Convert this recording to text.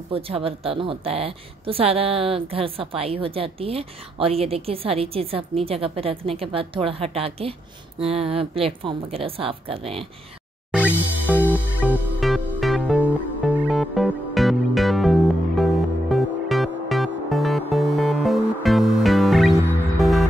पोछा बर्तन होता है, तो सारा घर सफाई हो जाती है। और ये देखिए सारी चीज़ें अपनी जगह पे रखने के बाद थोड़ा हटा के प्लेटफॉर्म वगैरह साफ़ कर रहे हैं।